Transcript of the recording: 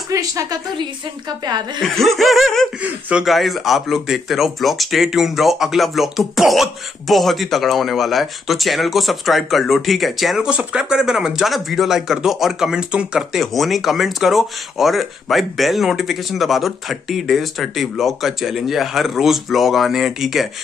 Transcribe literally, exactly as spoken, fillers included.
कृष्णा का तो रीसेंट का प्यार है। सो गाइज आप लोग देखते रहो vlog, stay tuned रहो। अगला व्लॉग तो बहुत बहुत ही तगड़ा होने वाला है, तो चैनल को सब्सक्राइब कर लो, ठीक है। चैनल को सब्सक्राइब करे बिना मत जाना, वीडियो लाइक कर दो और कमेंट्स तुम करते हो नहीं, कमेंट्स करो और भाई बेल नोटिफिकेशन दबा दो। Thirty days thirty vlog का चैलेंज है, हर रोज व्लॉग आने हैं, ठीक है।